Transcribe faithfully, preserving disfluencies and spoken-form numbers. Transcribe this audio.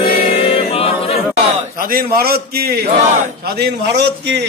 স্বাধীন ভারত কি, স্বাধীন ভারত কি।